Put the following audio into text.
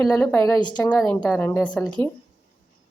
పిల్లలు పైగా ఇష్టంగా తింటారండి అసలుకి.